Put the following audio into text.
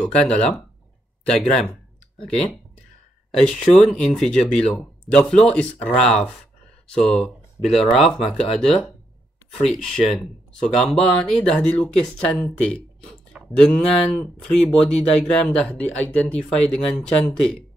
Dalam diagram. Okay. As shown in figure below. The floor is rough. So, bila rough maka ada friction. So, gambar ni dah dilukis cantik. Dengan free body diagram dah di-identify dengan cantik.